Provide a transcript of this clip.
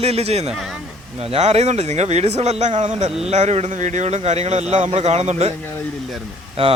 ചെയ്യുന്നത്. ഞാൻ അറിയുന്നുണ്ട്, നിങ്ങൾ വീഡിയോസുകളെല്ലാം കാണുന്നുണ്ട്, എല്ലാവരും ഇടുന്ന വീഡിയോകളും കാര്യങ്ങളും എല്ലാം നമ്മൾ കാണുന്നുണ്ട്. ഞങ്ങളുടെ കയ്യിലില്ലായിരുന്നു.